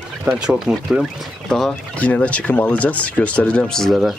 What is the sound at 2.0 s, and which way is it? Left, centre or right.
Speech, centre.